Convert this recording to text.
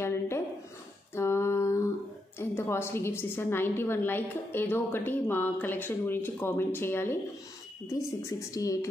చేయాలంటే ఎంత costly gifts ఇస్తారు. 91 లైక్, ఏదో ఒకటి మా కలెక్షన్ గురించి కామెంట్ చేయాలి. ఇది 668.